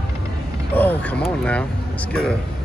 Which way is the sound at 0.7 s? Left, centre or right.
Centre.